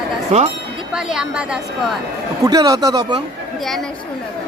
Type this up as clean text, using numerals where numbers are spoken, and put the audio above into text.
हां. दीपाली अंबादास पवार. कुठे राहतात आपण? ध्यान शिवनगर.